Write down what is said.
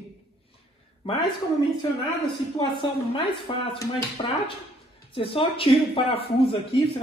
Mas, como mencionado, a situação mais fácil, mais prática, você só tira o parafuso aqui, você